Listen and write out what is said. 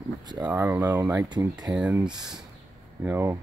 I don't know, 1910s, you know,